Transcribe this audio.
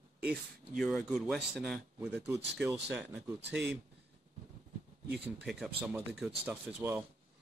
If you're a good Westerner with a good skill set and a good team, you can pick up some of the good stuff as well.